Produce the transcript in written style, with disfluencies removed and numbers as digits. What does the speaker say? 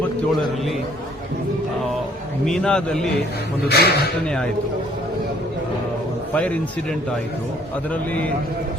27ರಲ್ಲಿ ಮೀನಾದಲ್ಲಿ ಒಂದು ದುರ್ಘಟನೆ ಆಯಿತು, ಒಂದು ಫೈರ್ ಇನ್ಸಿಡೆಂಟ್ ಆಯಿತು. ಅದರಲ್ಲಿ